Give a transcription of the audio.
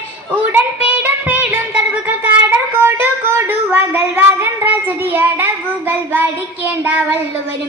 ഉടൻ പേടും പേടും തടവുകൾ കാടർ കൊടു കൊടുവകൾ വാഗൻ രാജടി അടവുകൾ വടിക്കേണ്ട വള്ളുവരും.